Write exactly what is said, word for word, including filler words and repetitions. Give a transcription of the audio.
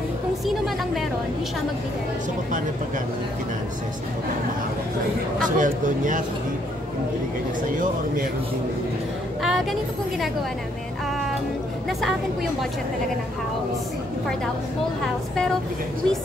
Kung sino man ang meron, di siya magbigay. So, paano pag ng finances? Ikaw ba humahawak ng sweldo niya, di binigay niya sa'yo, or meron din? Ah, ganito pong ginagawa namin. Um, nasa akin po yung budget talaga ng house, for the whole house. Pero we